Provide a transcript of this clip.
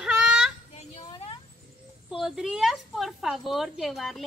Señora, ¿podrías por favor llevarle